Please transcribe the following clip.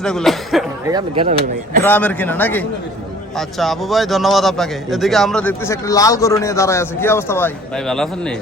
এগুলো গ্রামের কিনা নাকি? আচ্ছা আবু ভাই, ধন্যবাদ আপনাকে। এদিকে আমরা দেখতেছি একটা লাল গরু নিয়ে দাঁড়ায় আছে, কি অবস্থা ভাই? ভাই ভালো আছেন নি?